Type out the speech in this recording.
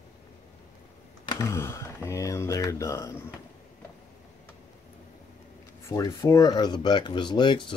And they're done. 44 are the back of his legs to